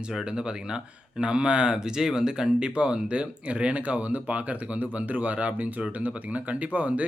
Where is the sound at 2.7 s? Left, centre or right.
Right.